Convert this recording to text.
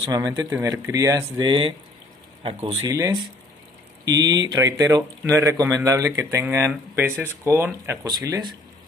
Próximamente tener crías de acociles. Y reitero, no es recomendable que tengan peces con acociles.